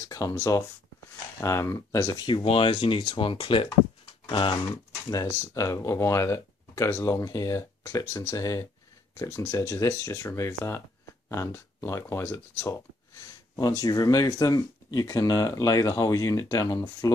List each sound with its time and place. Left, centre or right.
0.0 s speech: left
2.2 s speech: left
4.6 s speech: left
13.6 s speech: left